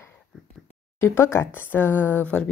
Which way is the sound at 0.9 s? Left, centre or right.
Left.